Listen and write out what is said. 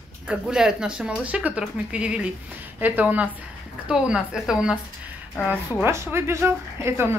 Как гуляют наши малыши, которых мы перевели. Это у нас, кто у нас? Это у нас Сураж выбежал. Это у нас